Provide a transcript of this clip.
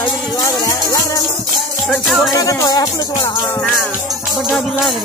लग रहा है, छोटा का तो है पुलिस वाला। हाँ, बड़ा भी लग।